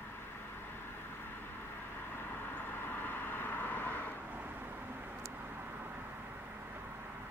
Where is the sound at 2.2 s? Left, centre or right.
Left.